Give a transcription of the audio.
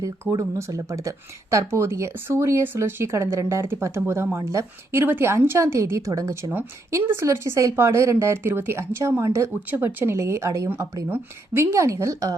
கூடும்னு சொல்லப்படுது. தற்போதைய சூரிய சுழற்சி கடந்த 2019ஆம் ஆண்டுல 25ஆம் தேதி தொடங்குச்சுனும் இந்த சுழற்சி செயல்பாடு 2025ஆம் ஆண்டு உச்சபட்ச நிலையை அடையும் அப்படின்னும் விஞ்ஞானிகள்